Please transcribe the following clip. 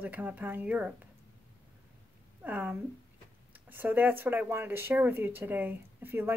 To come upon Europe. So that's what I wanted to share with you today. If you like